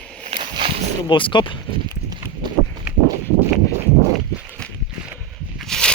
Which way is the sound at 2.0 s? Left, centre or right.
Right.